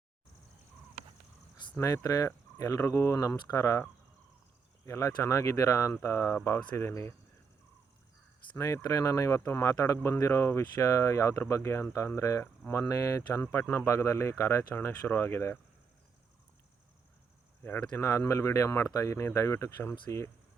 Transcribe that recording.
ಸ್ನೇಹಿತರೆ, ಎಲ್ರಿಗೂ ನಮಸ್ಕಾರ. ಎಲ್ಲ ಚೆನ್ನಾಗಿದ್ದೀರಾ ಅಂತ ಭಾವಿಸಿದ್ದೀನಿ. ಸ್ನೇಹಿತರೆ, ನಾನು ಇವತ್ತು ಮಾತಾಡೋಕ್ಕೆ ಬಂದಿರೋ ವಿಷಯ ಯಾವುದ್ರ ಬಗ್ಗೆ ಅಂತ ಅಂದರೆ, ಮೊನ್ನೆ ಚನ್ನಪಟ್ಟಣ ಭಾಗದಲ್ಲಿ ಕಾರ್ಯಾಚರಣೆ ಶುರುವಾಗಿದೆ. 2 ದಿನ ಆದಮೇಲೆ ವೀಡಿಯೋ ಮಾಡ್ತಾಯಿದ್ದೀನಿ, ದಯವಿಟ್ಟು ಕ್ಷಮಿಸಿ.